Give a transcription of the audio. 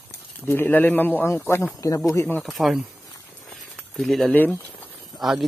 Dili lalim mo ang ano kinabuhi mga ka-farm. Dili lalim. Agi.